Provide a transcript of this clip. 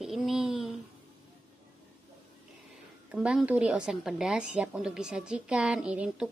Ini kembang turi oseng pedas siap untuk disajikan. Ini tuh.